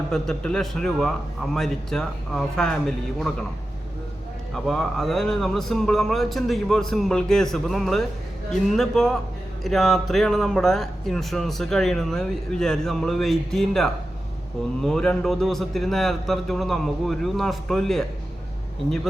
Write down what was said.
48 ലക്ഷം രൂപ ആ മരിച്ച ആ ഫാമിലിക്ക് കൊടുക്കണം. അപ്പോൾ അതാണ് നമ്മൾ സിമ്പിൾ, നമ്മൾ ചിന്തിക്കുമ്പോൾ സിമ്പിൾ കേസ്. ഇപ്പോൾ നമ്മൾ ഇന്നിപ്പോൾ രാത്രിയാണ് നമ്മുടെ ഇൻഷുറൻസ് കഴിയണമെന്ന് വിചാരിച്ച് നമ്മൾ വെയിറ്റ് ചെയ്യണ്ട. ഒന്നോ രണ്ടോ ദിവസത്തിന് നേരത്തെ അടച്ചുകൊണ്ട് നമുക്കൊരു നഷ്ടമില്ല. ഇനിയിപ്പോൾ.